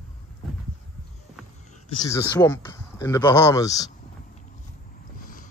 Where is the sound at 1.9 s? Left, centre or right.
Centre.